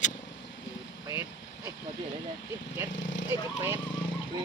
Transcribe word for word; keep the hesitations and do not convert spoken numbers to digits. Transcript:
ที่เป็ดเอ้ย มาที่ไหนเนี่ย สิบเจ็ดเอ้ยสิบแปด